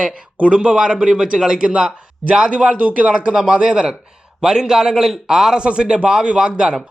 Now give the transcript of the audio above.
കുടുംബ പാരമ്പര്യം വെച്ച് കളിക്കുന്ന ജാതിവാൽ തൂക്കി നടക്കുന്ന മതേതരൻ, വരും കാലങ്ങളിൽ RSSന്റെ ഭാവി വാഗ്ദാനം.